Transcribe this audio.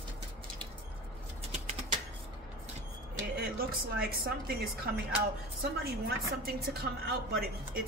It looks like something is coming out. Somebody wants something to come out, but it's